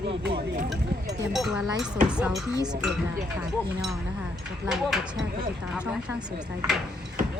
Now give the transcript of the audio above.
เตรียมตัวไลฟ์สดเสาร์ที่ 21นะฝากพี่น้องนะคะ กดไลค์กดแชร์กดติดตามช่องช่างเสียงสายเกิด